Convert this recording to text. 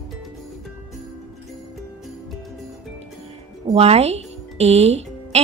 Y A.